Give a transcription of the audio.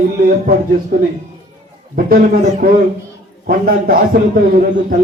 ఇల్లు ఏర్పాటు చేసుకుని బిడ్డల మీద కొండంత ఆశలతో ఈరోజు.